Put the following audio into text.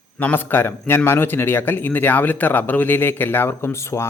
നമസ്കാരം, ഞാൻ മനോജ് നെടിയാക്കൽ. ഇന്ന് രാവിലത്തെ റബ്ബർ വിലയിലേക്ക് എല്ലാവർക്കും സ്വാഗതം.